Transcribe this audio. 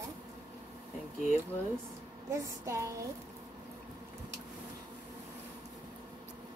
And give us this day.